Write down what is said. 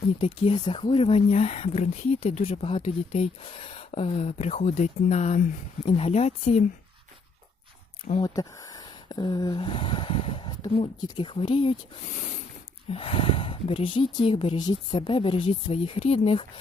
Такі захворювання, бронхіти, дуже багато дітей приходить на інгаляції. От, тому дітки хворіють. Бережіть їх, бережіть себе, бережіть своїх рідних.